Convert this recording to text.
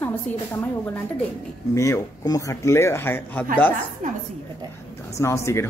900ට තමයි ඕගොල්ලන්ට දෙන්නේ. මේ ඔක්කොම කට්ලේ 7900කට. 7900කට.